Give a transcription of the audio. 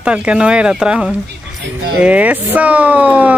Tal que no era, trajo. Eso.